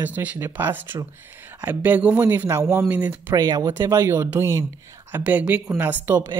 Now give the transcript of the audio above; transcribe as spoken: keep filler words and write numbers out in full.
Wey she dey pass through. I beg, even if na one minute prayer, whatever you're doing, I beg, make una stop.